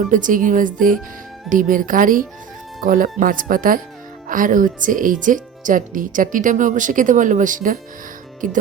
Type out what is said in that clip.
চিংড়ি মাছ দিয়ে ডিমের কারি, কলা মাছ পাতায়, আর হচ্ছে এই যে চাটনি। চাটনিটা আমি অবশ্যই খেতে ভালোবাসি না, কিন্তু।